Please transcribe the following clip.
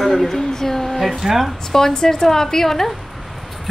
Sponsor तो आप ही हो ना?